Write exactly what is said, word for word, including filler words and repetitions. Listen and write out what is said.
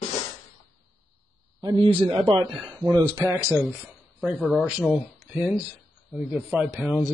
I'm using, I bought one of those packs of Frankford Arsenal pins. I think they're five pounds.